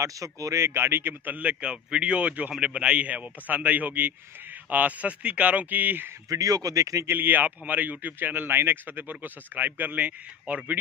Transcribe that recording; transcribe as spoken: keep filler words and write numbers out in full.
आठ सौ कोरे गाड़ी के मुतल्लिक वीडियो जो हमने बनाई है वो पसंद आई होगी। आ, सस्ती कारों की वीडियो को देखने के लिए आप हमारे YouTube channel nine x Fatehpur को सब्सक्राइब कर लें और वीडियो।